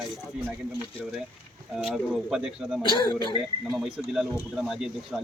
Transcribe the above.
SP Nagendra ಮೂರ್ತಿರವರೇ ಹಾಗೂ ಉಪಾಧ್ಯಕ್ಷರಾದ ಮಹಾದೇವರವರೇ, ನಮ್ಮ ಮೈಸೂರು ಜಿಲ್ಲಾ ಒಕ್ಕೂಟದ ಮಾಜಿ ಅಧ್ಯಕ್ಷರು.